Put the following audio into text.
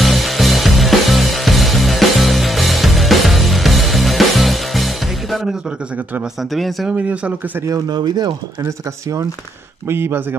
Hey, ¿qué tal, amigos? Espero que se encuentren bastante bien. Sean bienvenidos a lo que sería un nuevo video. En esta ocasión, y básicamente